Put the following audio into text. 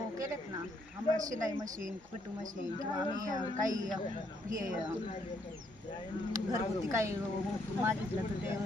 हो, केलेत ना. आम्हाला शिलाई मशीन, पिटू मशीन किंवा आम्ही काही हे घरगुती काही मागितलं तर ते.